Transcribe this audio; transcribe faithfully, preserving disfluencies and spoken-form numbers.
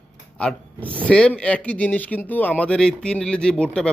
আর same একই জিনিস কিন্তু আমাদের এই তিন রিলে যে বোর্ডটা।